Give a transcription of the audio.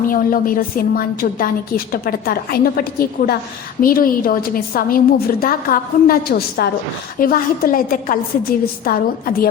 సమయంలో మీరు సినిమాని చూడడానికి ఇష్టపడతారు. అయినప్పటికీ కూడా మీరు ఈరోజు మీ సమయము వృధా కాకుండా చూస్తారు. వివాహితులైతే కలిసి జీవిస్తారు. అది.